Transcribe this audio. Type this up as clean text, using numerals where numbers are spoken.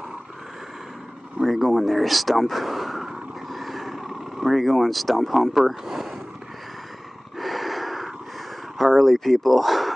Where are you going there, Stump? Where are you going, Stumpjumper? Harley people.